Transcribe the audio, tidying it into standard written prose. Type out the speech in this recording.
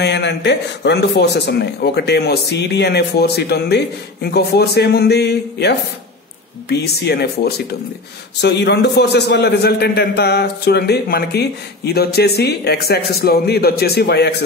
అని అంటే రెండు ఫోర్సెస్ ఉన్నాయి. ఒకటేమో సిడి అనే ఫోర్స్ ఇటు ఉంది, ఇంకో ఫోర్స్ ఏముంది, FBC అనే ఫోర్స్ ఇటు ఉంది. సో ఈ రెండు ఫోర్సెస్ వల్ల రిజల్టెంట్ ఎంత చూడండి, మనకి ఇది వచ్చేసి ఎక్స్ యాక్సిస్ లో ఉంది, ఇది వచ్చేసి why axis.